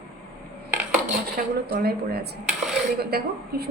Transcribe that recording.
মশলাগুলো তলায় পড়ে আছে, দেখো দেখো কি।